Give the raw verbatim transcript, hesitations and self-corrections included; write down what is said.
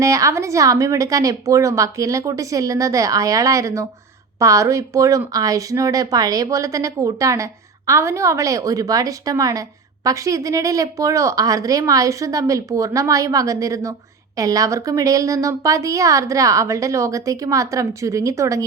അവന് ജാമ്യമെടുക്കാൻ എപ്പോഴും വക്കീലിനെ കൂട്ടി ചെല്ലുന്നത് അയാളായിരുന്നു. പാറു ഇപ്പോഴും ആയുഷിനോട് പഴയ പോലെ തന്നെ കൂട്ടാണ്. അവനും അവളെ ഒരുപാട് ഇഷ്ടമാണ്. പക്ഷെ ഇതിനിടയിൽ എപ്പോഴോ ആർദ്രയും ആയുഷും തമ്മിൽ പൂർണ്ണമായും അകന്നിരുന്നു. എല്ലാവർക്കും ഇടയിൽ നിന്നും പതിയെ ആർദ്ര അവളുടെ ലോകത്തേക്ക് മാത്രം ചുരുങ്ങി തുടങ്ങി.